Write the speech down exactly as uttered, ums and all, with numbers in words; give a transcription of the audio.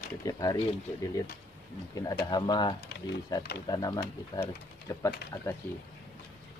Setiap hari untuk dilihat mungkin ada hama di satu tanaman, kita harus cepat atasi.